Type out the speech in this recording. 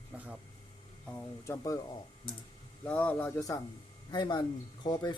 นะครับ เอา jumper ออกนะ แล้วเราจะสั่งให้มัน close ไป